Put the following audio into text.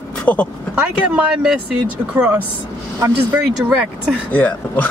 I get my message across. I'm just very direct. Yeah.